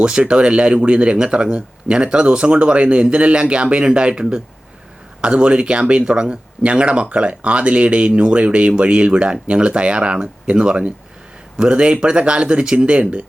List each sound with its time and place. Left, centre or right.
0.2 s speech: right